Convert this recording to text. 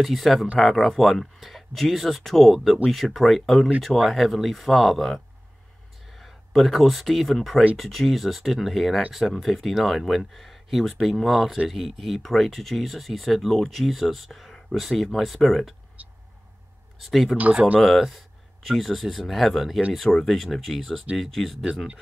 37, paragraph 1. Jesus taught that we should pray only to our Heavenly Father. But of course, Stephen prayed to Jesus, didn't he, in Acts 7:59, when he was being martyred, he prayed to Jesus. He said, "Lord Jesus, receive my spirit." Stephen was on earth. Jesus is in heaven. He only saw a vision of Jesus. Jesus didn't.